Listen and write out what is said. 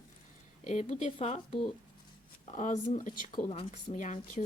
Bu defa bu ağzın açık olan kısmı, yani.